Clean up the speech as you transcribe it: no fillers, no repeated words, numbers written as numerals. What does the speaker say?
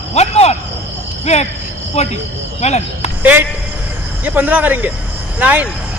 One more. 40. Well done. 8, ये 15 करेंगे। 9।